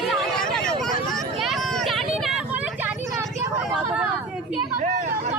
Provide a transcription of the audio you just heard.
জানি না বলে, জানি না কে।